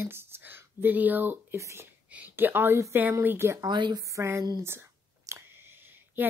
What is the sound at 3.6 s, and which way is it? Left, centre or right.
Speech, right.